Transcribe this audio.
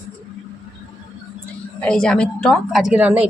আর এই যে আমের টক আজকে রান্না।